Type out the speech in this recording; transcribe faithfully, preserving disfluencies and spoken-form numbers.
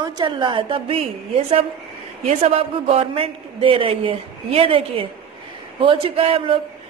चल रहा है तब भी ये सब ये सब आपको गवर्नमेंट दे रही है। ये देखिए हो चुका है हम लोग।